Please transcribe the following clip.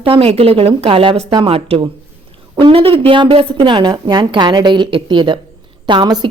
മേഖലകളും കാലാവസ്ഥാ മാറ്റവും. ഉന്നത വിദ്യാഭ്യാസത്തിനാണ് ഞാൻ കാനഡയിൽ എത്തിയത്.